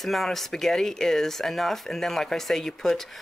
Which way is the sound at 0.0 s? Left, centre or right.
Centre.